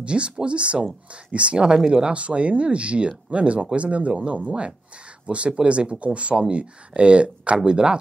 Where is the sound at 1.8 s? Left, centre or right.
Right.